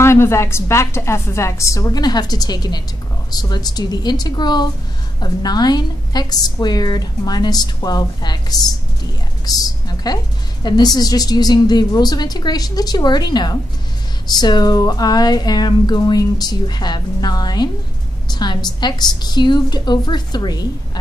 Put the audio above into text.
Prime of x back to f of x, so we're going to have to take an integral. So let's do the integral of 9x squared minus 12x dx, okay? And this is just using the rules of integration that you already know. So I am going to have 9 times x cubed over 3.